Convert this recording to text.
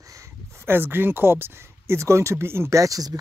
As green cobs, it's going to be in batches.